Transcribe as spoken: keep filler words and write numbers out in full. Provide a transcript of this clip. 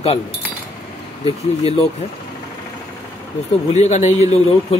निकाल लें। देखिए ये लॉक है दोस्तों, भूलिएगा नहीं, ये लॉक जरूर खोलिए।